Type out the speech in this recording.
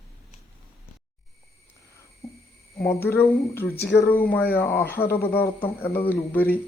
മധുരവും രുചികരവുമായ ആഹാരപദാർത്ഥം എന്നതിലുപരി.